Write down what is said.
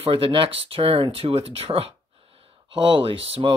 For the next turn to withdraw. Holy smokes.